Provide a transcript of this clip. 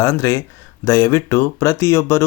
ಅಂದರೆ ದಯವಿಟ್ಟು ಪ್ರತಿಯೊಬ್ಬರು.